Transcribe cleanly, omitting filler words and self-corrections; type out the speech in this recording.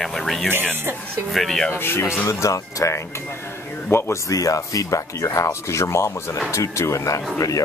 Family reunion video. She was in the dunk tank. What was the feedback at your house? Because your mom was in a tutu in that video.